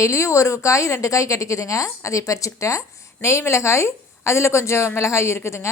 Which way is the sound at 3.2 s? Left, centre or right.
Left.